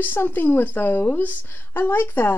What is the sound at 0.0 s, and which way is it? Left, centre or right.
A woman's voice, left.